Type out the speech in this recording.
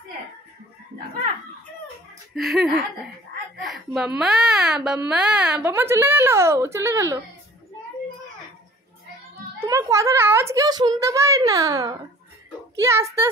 বাম্মা বাম্মা বাম্মা চলে গেল, চলে গেল। তোমার কথার আওয়াজ কেউ শুনতে পায় না, কি আস্তে।